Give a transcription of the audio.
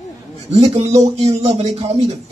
Lick 'em low end lover, they call me the.